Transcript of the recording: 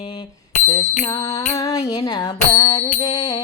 ಕೃಷ್ಣ ಎನ ಬರದೆ.